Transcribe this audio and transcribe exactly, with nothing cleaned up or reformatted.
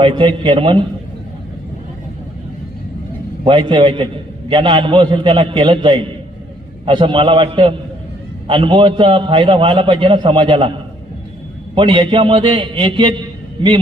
व्हायचंय चेअरमन, व्हायचंय व्हायचंय. ज्यांना अनुभव असेल त्यांना केलंच जाईल असं मला वाटतं. अनुभवाचा फायदा व्हायला पाहिजे ना समाजाला. पण याच्यामध्ये एक एक मी.